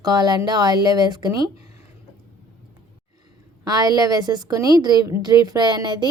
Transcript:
కావాలండి. ఆయిల్లో వేసుకుని డీప్ ఫ్రై అనేది.